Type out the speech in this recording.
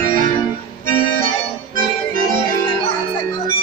(no speech)